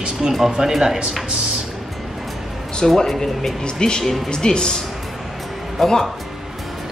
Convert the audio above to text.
Teaspoon of vanilla essence. So what you're going to make this dish in is this. A mug.